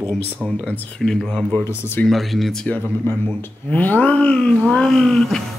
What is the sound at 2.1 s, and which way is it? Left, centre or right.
Music, centre.